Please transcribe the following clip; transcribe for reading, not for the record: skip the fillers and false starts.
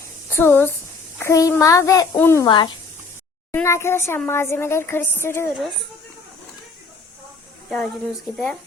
Tuz, kıyma ve un var. Şimdi arkadaşlar malzemeleri karıştırıyoruz. Gördüğünüz gibi.